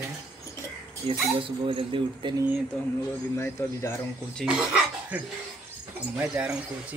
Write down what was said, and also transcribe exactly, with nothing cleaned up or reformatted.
ये सुबह सुबह जल्दी उठते नहीं है, तो हम लोग अभी, मैं तो अभी जा रहा हूँ कोचिंग। मैं जा रहा हूँ कोचिंग।